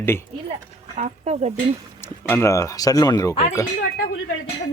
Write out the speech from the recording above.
ಇಲ್ಲ, ಆಗ್ತಾವ ಗಡ್ಡಿನ. ಅಂದ್ರೆ ಸಡ್ಲ ಮಣ್ಣಿರ್ಬೇಕು ಅವಕ್ಕೆ. ಇಲ್ಲಿ ಒಟ್ಟ ಹುಲ್ ಬೆಳೆದಿಲ್ಲ.